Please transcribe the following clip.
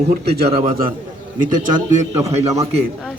মুহূর্তে যারা বাজান নিতে চান দু একটা ফাইল আমাকে।